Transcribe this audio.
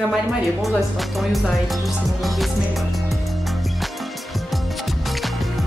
Da Mari Maria. Vou usar esse batom e usar ele de cima, vamos ver se melhora.